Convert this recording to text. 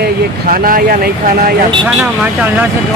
ये खाना या नहीं खाना या खाना, मैं तो अल्लाह से।